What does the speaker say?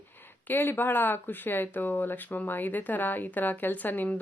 ಕೇಳಿ ಬಹಳ ಖುಷಿ ಆಯಿತು ಲಕ್ಷ್ಮಮ್ಮ. ಇದೇ ಥರ ಈ ಥರ ಕೆಲಸ ನಿಮ್ಮದು.